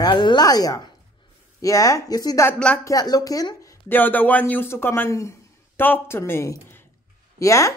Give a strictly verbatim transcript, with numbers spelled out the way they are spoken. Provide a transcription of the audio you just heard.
A liar. Yeah? You see that black cat looking? The other one used to come and talk to me. Yeah?